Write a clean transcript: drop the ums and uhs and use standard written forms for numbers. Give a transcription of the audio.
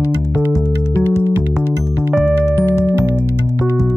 (no speech)